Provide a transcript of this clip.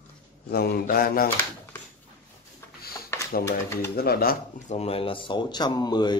Dòng đa năng, dòng này thì rất là đắt, dòng này là 610.